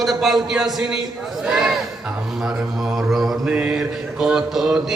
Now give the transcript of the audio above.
পালকি আসেনি? আমার মরণের কত।